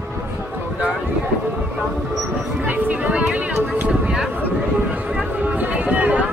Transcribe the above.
Heeft hij wel jullie anders zo, ja?